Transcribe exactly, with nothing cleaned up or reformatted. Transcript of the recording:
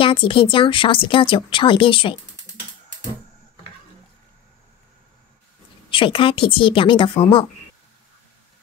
加几片姜，少许料酒，焯一遍水。水开，撇去表面的浮沫。